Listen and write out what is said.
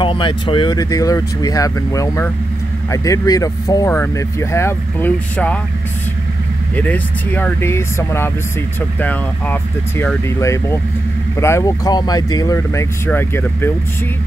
Call my Toyota dealer, which we have in Willmar. I did read a form. If you have blue shocks, it is TRD. Someone obviously took down off the TRD label, but I will call my dealer to make sure I get a build sheet.